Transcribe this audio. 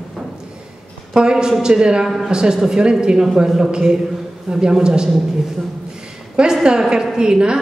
Poi succederà a Sesto Fiorentino quello che abbiamo già sentito. Questa cartina